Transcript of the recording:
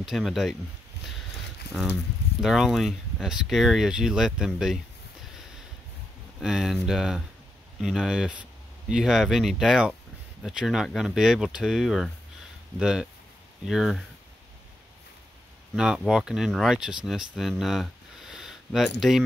Intimidating. They're only as scary as you let them be. And, you know, if you have any doubt that you're not going to be able to, or that you're not walking in righteousness, then that demon